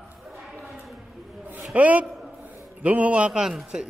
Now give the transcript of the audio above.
Up! Doon hawakan.